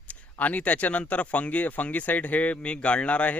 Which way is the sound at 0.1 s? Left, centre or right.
Left.